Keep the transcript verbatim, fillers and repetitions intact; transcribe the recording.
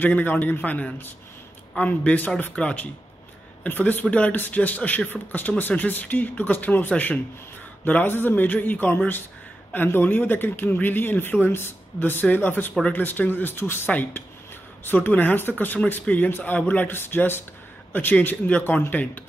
In accounting and finance. I'm based out of Karachi. And for this video, I'd like to suggest a shift from customer centricity to customer obsession. Daraz is a major e-commerce, and the only way that can, can really influence the sale of its product listings is through site. So to enhance the customer experience, I would like to suggest a change in their content.